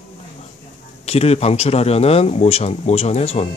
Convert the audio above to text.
기를 방출하려는 모션의 손.